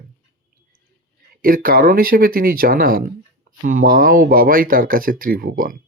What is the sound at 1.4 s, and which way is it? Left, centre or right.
Speech, right.